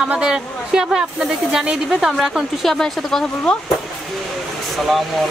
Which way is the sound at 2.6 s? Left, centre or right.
Centre.